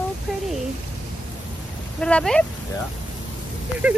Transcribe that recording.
Pretty. ¿Verdad, babe? Yeah.